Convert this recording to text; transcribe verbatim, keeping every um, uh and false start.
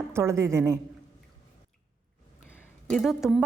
ತೊಳೆದಿದ್ದೀನಿ. ಇದು ತುಂಬ.